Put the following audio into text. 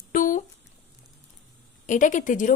2। ଏଇଟା କେତେ? 0।